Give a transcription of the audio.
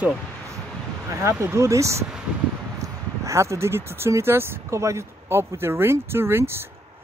So I have to do this. I have to dig it to 2 meters, cover it up with a ring, 2 rings.